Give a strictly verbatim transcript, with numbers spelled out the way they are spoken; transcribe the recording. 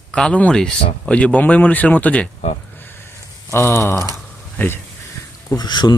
কালো মরিচ, হ্যাঁ। ওই যে বোম্বাই মরিচের মতো যে। হ্যাঁ। ও, এই যে খুব সুন্দর।